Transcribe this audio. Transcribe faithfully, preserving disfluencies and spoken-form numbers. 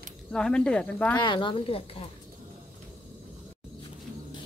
รอให้มันเดือดเป็นบ้า ค่ะรอมันเดือดค่ะ